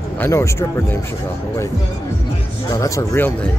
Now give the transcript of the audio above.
I know a stripper named Chevelle. Oh, wait. No, that's her real name.